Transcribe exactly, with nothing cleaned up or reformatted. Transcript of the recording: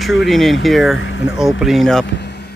Protruding in here and opening up.